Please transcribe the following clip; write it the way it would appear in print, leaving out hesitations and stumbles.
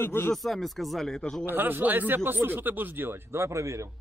Вы же сами сказали, это жилая Хорошо, а если я поссу, что ты будешь делать? Давай проверим.